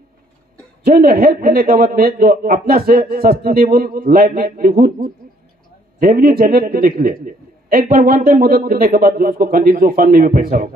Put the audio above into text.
जो है ना, हेल्प करने के बाद में जो अपना से sustainable livelihood revenue generate करने के लिए एक बार वन टाइम मदद करने के बाद जो उसको कंटिन्यू फंड में भी पैसा होगा।